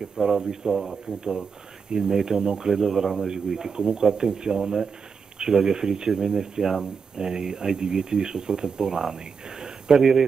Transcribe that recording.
Che però visto appunto il meteo non credo verranno eseguiti. Comunque attenzione sulla via Felice Venezian ai divieti di sosta temporanei. Per il